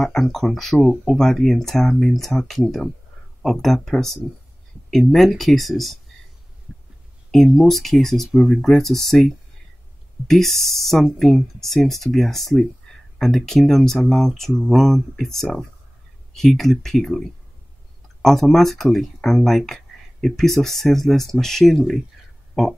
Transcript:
And control over the entire mental kingdom of that person. In most cases, we regret to say this something seems to be asleep and the kingdom is allowed to run itself higgledy-piggledy, automatically and like a piece of senseless machinery or.